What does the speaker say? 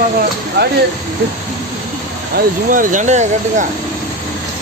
அது சும்மா சண்டையை கட்டுங்க.